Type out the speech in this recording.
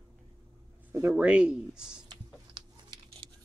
For the Rays.